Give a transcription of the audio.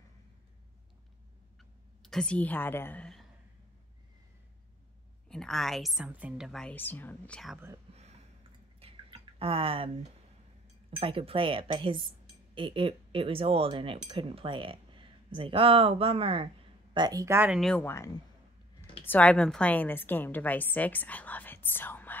Because he had an i something device, you know, the tablet. If I could play it, but it was old and it couldn't play it. I was like, oh, bummer. But he got a new one. So I've been playing this game, Device 6. I love it so much.